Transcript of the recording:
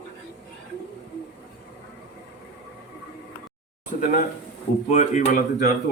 ആവശ്യത്തിന് ഉപ്പ് ഈ വെള്ളത്തിൽ ചേർത്ത്.